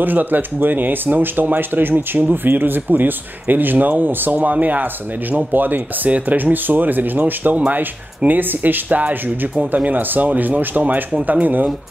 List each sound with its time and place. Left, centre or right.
0.0 s speech: right